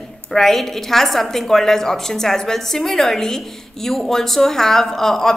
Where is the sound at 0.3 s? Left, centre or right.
Centre.